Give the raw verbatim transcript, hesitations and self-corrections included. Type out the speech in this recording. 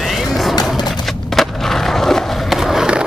Names?